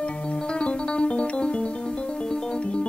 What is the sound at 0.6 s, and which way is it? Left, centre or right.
Piano, left.